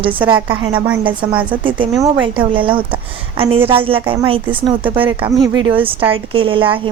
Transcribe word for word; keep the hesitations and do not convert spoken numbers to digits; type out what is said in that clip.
Rack आहे ना भांड्याचं माझं, तिथे मी मोबाईल ठेवलेला होता आणि राजला काही माहितीच नव्हतं बरं का मी व्हिडिओ स्टार्ट केलेला आहे.